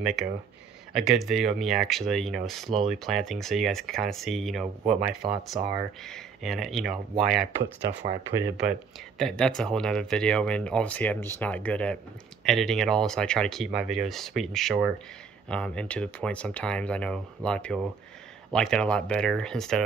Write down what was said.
Make a good video of me actually, you know, slowly planting so you guys can kind of see, you know, what my thoughts are and, you know, why I put stuff where I put it. But that's a whole nother video, and obviously I'm just not good at editing at all, so I try to keep my videos sweet and short and to the point sometimes. I know a lot of people like that a lot better instead